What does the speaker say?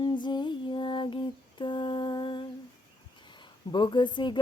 ಸಂಜೆಯಾಗಿತ್ತ. ಬೊಗಸೆಗ.